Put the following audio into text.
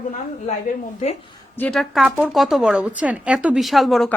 না লাইভের মধ্যে যেটার কাপড় কত বড়, বুঝছেন? এত বিশাল বড়।